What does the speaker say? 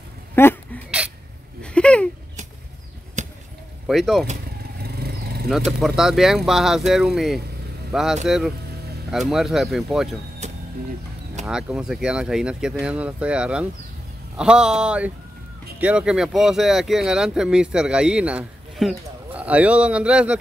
Pollito, si no te portas bien, vas a hacer almuerzo de pimpocho. Sí. Ah, cómo se quedan las gallinas quietas, ya no las estoy agarrando. Ay, quiero que mi apodo sea aquí en adelante Mr. Gallina. Adiós, don Andrés. No.